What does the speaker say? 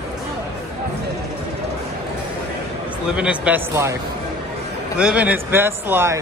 He's living his best life. Living his best life.